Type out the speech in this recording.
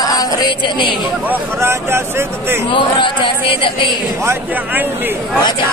Akhrijni mukhraja sidqi. Mukhraja sidqi. Waj'al li.